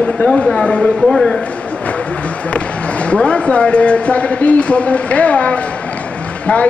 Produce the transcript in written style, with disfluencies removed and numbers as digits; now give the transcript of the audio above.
The nose out over the corner. Frontside air, tucking the knee, poking the tail out. Kai.